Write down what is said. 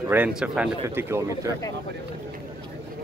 Range 550 kilometer.